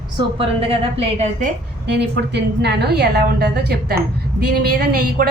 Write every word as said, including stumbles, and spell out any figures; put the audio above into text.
Super ఉంది కదా plate అయితే. నేను ఇప్పుడు తింటున్నాను, ఎలా ఉంటుందో చెప్తాను. దీని మీద నెయ్యి కూడా.